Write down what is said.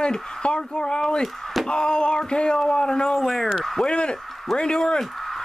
Hardcore Holly. Oh, RKO out of nowhere. Wait a minute. Randy Orton.